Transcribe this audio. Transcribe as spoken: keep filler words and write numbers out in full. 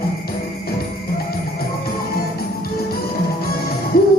(no speech)